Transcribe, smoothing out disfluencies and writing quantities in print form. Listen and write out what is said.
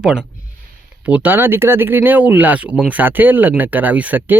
પણ પોતાના દીકરા દીકરીને ઉલ્લાસ ઉમંગ સાથે લગ્ન કરાવી શકે.